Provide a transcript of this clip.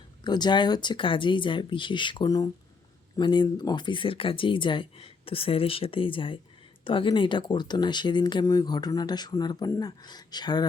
তো যায় হচ্ছে কাজেই যায়, বিশেষ কোনো মানে অফিসের কাজেই যায়, তো স্যারের সাথেই যায়। তো আগে না এটা করতো না, সেদিনকে আমি ওই ঘটনাটা শোনার পর না সারা।